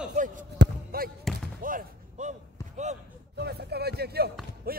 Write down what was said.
Foi, vai, bora, vamos, vamos. Toma essa cavadinha aqui, ó. Olha.